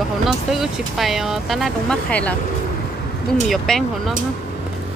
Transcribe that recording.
Họ nó xứ chỉ phải ta là đúng mắc hay là bung nhiều beng họ nó ha.